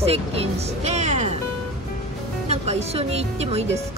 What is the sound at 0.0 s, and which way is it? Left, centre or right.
Speech, centre.